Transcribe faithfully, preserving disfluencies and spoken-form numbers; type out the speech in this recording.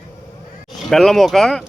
బెల్లం ఒక.